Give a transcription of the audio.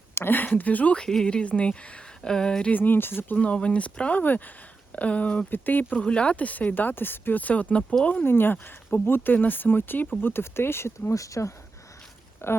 Двіжухи і різні інші заплановані справи, піти і прогулятися і дати собі оце от наповнення, побути на самоті, побути в тиші, тому що.